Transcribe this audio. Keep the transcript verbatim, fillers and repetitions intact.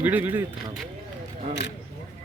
Video video ఇస్తున్నాను.